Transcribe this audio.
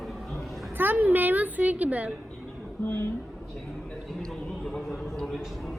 Tam meyve suyu gibi.